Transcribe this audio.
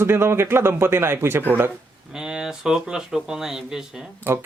સુધી તમે કેટલા દંપતીને આપ્યું છે પ્રોડક્ટ? મેં 100+ લોકોને આપી છે. ઓકે.